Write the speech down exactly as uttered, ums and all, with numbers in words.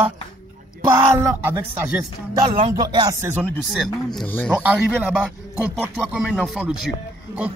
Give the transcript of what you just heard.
Parle avec sagesse. Ta langue est assaisonnée de sel. Amen. Donc, arrivé là-bas, comporte-toi comme un enfant de Dieu.